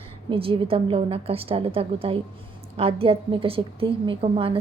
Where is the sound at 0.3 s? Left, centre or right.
Centre.